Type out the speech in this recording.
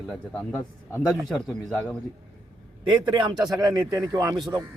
राज्यात अंदाज अंदाज विचारतो मी, जागा म्हणजे. ते तरी आमच्या सगळ्या नेत्यांनी किंवा आम्ही सुद्धा.